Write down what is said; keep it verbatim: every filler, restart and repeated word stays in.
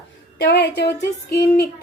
तेव्हा याच्यावरची स्किन निघते.